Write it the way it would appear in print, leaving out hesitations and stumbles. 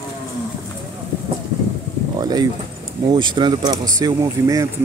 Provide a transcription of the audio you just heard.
Olha aí, mostrando para você o movimento.